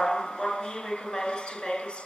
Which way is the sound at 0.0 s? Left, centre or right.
Left.